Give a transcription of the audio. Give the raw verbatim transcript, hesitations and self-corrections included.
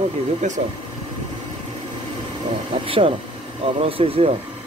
Aqui, viu, pessoal? Ó, tá puxando. Ó, pra vocês verem, ó.